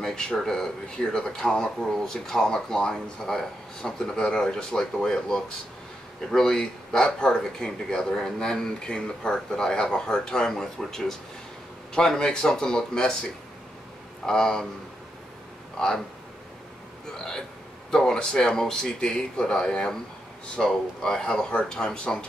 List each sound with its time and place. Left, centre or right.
0.0 s speech: centre
17.2 s speech: centre